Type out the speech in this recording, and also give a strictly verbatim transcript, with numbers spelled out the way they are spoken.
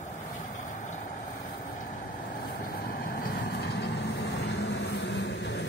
(no speech)